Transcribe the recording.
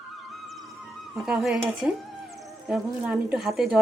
মাখা হয়ে গেছে। এবার বন্ধুরা আমি একটু হাতে জল।